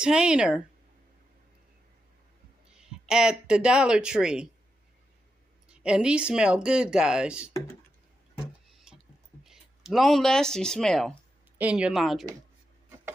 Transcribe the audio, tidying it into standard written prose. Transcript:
Container at the Dollar Tree. And these smell good, guys. Long lasting smell in your laundry.